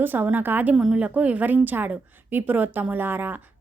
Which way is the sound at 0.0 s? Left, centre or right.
Right.